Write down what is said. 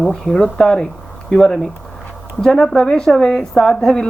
ಹೇಳುತ್ತಾರೆ. ವಿವರಣೆ: ಜನ ಪ್ರವೇಶವೇ ಸಾಧ್ಯವಿಲ್ಲ.